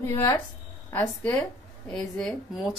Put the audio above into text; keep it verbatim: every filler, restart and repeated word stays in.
Viewers, আজকে এই যে মোচা।